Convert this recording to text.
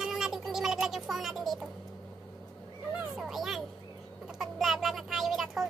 Lang natin kung di malaglag yung phone natin dito. So, ayan. Makapag-vlog-vlog na tayo without holding.